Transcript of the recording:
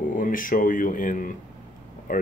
Let me show you in